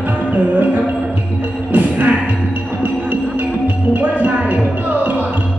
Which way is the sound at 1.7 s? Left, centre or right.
Right.